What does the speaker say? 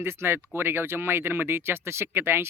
दिसणार आहेत कोरेगावच्या मैदानामध्ये. जास्त शक्यता 80.